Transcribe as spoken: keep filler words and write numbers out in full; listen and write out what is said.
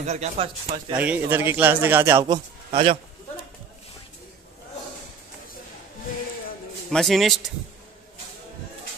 क्या first first भाई इधर की क्लास दिखाते हैं आपको, आ जाओ। मशीनिस्ट।